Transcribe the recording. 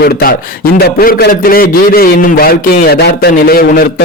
கொடுத்தார். இந்த போர்க்களத்திலே கீதை என்னும் வாழ்க்கையின் யதார்த்த நிலையை உணர்த்த.